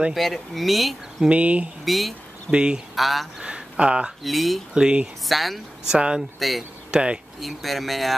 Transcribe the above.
Per mi. Mi. Bi. Bi. A. A. Li. Li. San. San. Te. Te. Impermeabilizante.